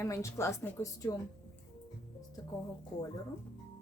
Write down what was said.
Менш класний костюм з такого кольору.